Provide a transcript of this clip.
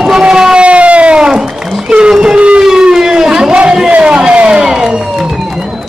Skill.